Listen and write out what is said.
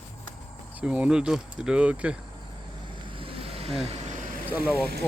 지금 오늘도 이렇게 잘라왔고.